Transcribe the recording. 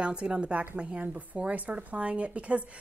Bouncing it on the back of my hand before I start applying it, because